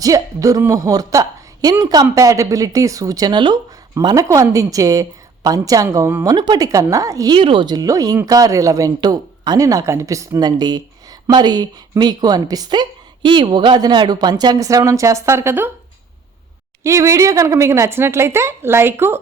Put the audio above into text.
దుర్ముహూర్త incompatibility సూచనలు మనకు అందించే పంచాంగం మునుపటి కన్నా ఈ రోజుల్లో ఇంకా రిలవెంటు అని నాకు అనిపిస్తుందండి. మరి మీకు అనిపిస్తే ఈ ఉగాది నాడు పంచాంగ శ్రవణం చేస్తారు కదా. ఈ వీడియో కనుక మీకు నచ్చినట్లయితే లైక్,